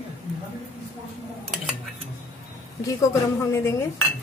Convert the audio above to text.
घी को गर्म होने देंगे।